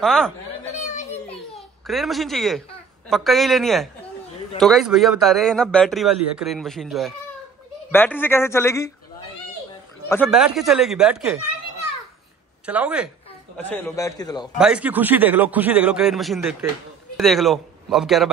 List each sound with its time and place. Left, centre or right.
0.0 s speech: centre
0.7 s children playing: centre
1.9 s speech: centre
10.0 s speech: centre
12.6 s speech: centre
14.6 s speech: centre